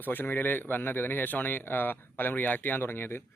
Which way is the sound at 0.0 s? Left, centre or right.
Left.